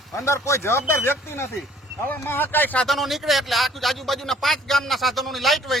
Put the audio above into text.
અંદર કોઈ જવાબદાર વ્યક્તિ નથી. હવે મહાકાય સાધનો નીકળે એટલે આખું આજુબાજુના 5 ગામના સાધનોની લાઈટ વહી.